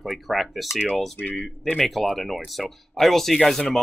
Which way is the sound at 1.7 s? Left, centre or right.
Centre.